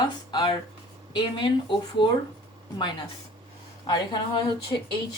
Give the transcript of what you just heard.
আর MnO4-, আর এখানে হয় হচ্ছে H।